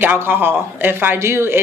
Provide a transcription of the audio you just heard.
Alcohol. If I do,